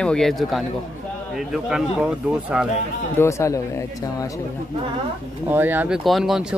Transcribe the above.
हो गया इस दुकान को? ये दुकान को 2 साल है। 2 साल हो गए, अच्छा माशाल्लाह। और यहाँ पे कौन कौन से?